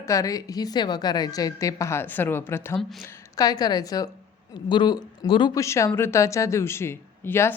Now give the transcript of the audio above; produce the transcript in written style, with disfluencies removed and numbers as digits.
प्रकारे ही सेवा करायची आहे ते पहा. सर्वप्रथम काय करायचं, गुरुपुष्यामृताच्या दिवशी या.